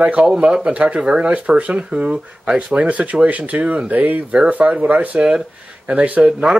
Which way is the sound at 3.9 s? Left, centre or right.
Right.